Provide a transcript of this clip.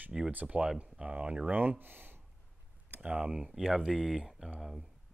You would supply on your own. You have the